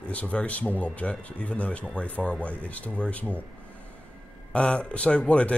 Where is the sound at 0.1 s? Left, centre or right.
Left.